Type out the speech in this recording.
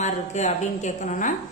மாதிரி இருக்குது அப்படின்னு கேட்கணுன்னா.